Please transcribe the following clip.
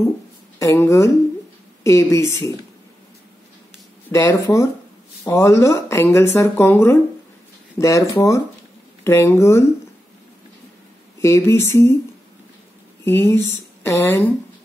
Angle ABC. Therefore, all the angles are congruent. Therefore, triangle ABC is an